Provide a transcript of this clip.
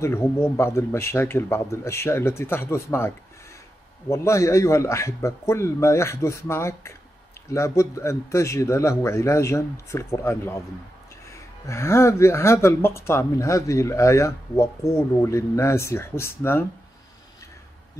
الهموم، بعض المشاكل، بعض الأشياء التي تحدث معك. والله أيها الأحبة، كل ما يحدث معك لابد أن تجد له علاجا في القرآن العظيم. هذا المقطع من هذه الآية، وقولوا للناس حسنا.